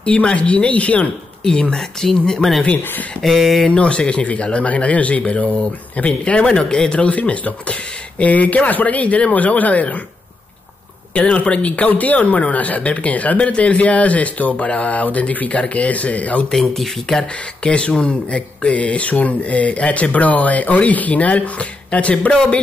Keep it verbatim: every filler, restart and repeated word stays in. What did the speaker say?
Imagination. Imagine... Bueno, en fin, eh, no sé qué significa. La imaginación sí, pero... En fin, eh, bueno, eh, traducirme esto. Eh, ¿Qué más por aquí tenemos? Vamos a ver. ¿Qué tenemos por aquí? Caution, bueno, unas adver- pequeñas advertencias, esto para autentificar que es, eh, autentificar que es un, eh, es un eh, H Pro eh, original. H Pro.